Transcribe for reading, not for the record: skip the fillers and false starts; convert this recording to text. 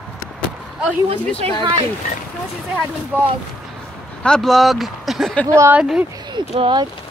Oh, he wants you to say hi. He wants you to say hi to his vlog. Hi, blog. Vlog. Vlog.